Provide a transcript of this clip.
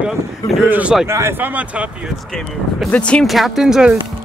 And you're just like, Nah, if I'm on top of you, it's game over. The team captains are.